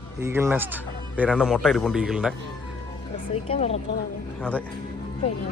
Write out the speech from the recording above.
Eagle nest, രണ്ട് മുട്ട ഇരിപ്പുണ്ട് ഈഗിളിന്റെ. പ്രസവിക്കാൻ പറഞ്ഞ. അതെ.